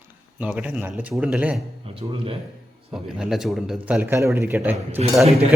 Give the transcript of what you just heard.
നോക്കട്ടെ, നല്ല ചൂടുണ്ടല്ലേ? ചൂടുണ്ടേ. ഓക്കെ, നല്ല ചൂടുണ്ട്. തൽക്കാലം ഇവിടെ ഇരിക്കട്ടെ, ചൂടാറിയിട്ട്.